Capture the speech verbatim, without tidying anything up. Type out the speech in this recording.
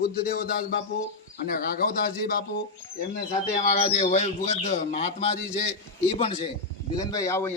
બુદ્ધદેવદાસ બાપુ અને રાઘવદાસજી બાપુ, એમને સાથે અમારા જે વયોવૃદ્ધ મહાત્માજી છે એ પણ છે. બિરનભાઈ, આવો.